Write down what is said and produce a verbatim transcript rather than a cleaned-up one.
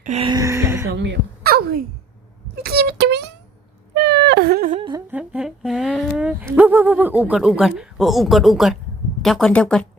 เขียวสองเหลี่ยม เอ้าเฮ้ย มิกี้มิกี้ เบิ่งเบิ่งเบิ่งอุ้มก่อนอุ้มก่อนโอ้อุ้มก่อนอุ้มก่อนจับก่อนจับก่อน